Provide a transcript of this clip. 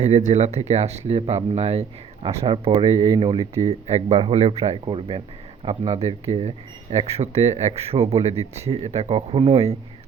বাইরে জেলা থেকে আসলে পাবনায় আসার পরে এই নলিটি একবার হলেও ট্রাই করবেন। আপনাদেরকে 100-তে 100 বলে দিচ্ছি, এটা কখনোই।